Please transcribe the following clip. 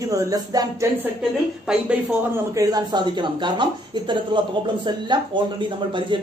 Less than 10 സെക്കൻഡിൽ pi by 4 എന്ന് നമുക്ക് എഴുതാൻ സാധിക്കണം. കാരണം ഇത്തരത്തിലുള്ള പ്രോബ്ലംസ് എല്ലാം ഓൾറെഡി നമ്മൾ പരിചയപ്പെട്ടു.